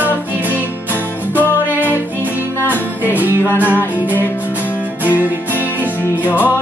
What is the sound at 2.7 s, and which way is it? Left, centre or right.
Music, right.